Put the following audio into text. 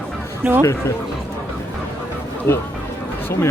No? Oh, so many.